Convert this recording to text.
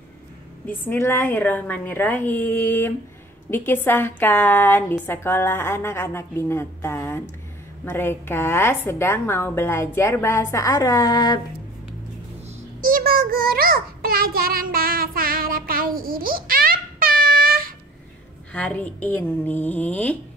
Bismillahirrahmanirrahim. Dikisahkan di sekolah anak-anak binatang. Mereka sedang mau belajar bahasa Arab. Ibu guru, pelajaran bahasa Arab kali ini apa? Hari ini